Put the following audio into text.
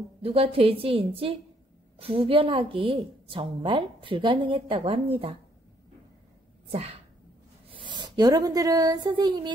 누가 돼지인지 구별하기 정말 불가능했다고 합니다. 자, 여러분들은 선생님이